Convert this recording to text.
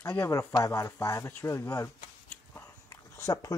I give it a 5 out of 5. It's really good. Except for